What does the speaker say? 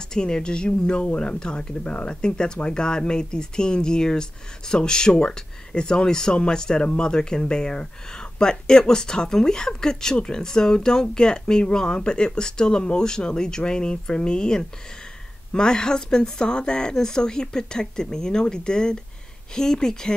Teenagers, you know what I'm talking about. I think that's why God made these teen years so short. It's only so much that a mother can bear. But it was tough, and we have good children, so don't get me wrong, but it was still emotionally draining for me. And my husband saw that, and so he protected me. You know what he did? He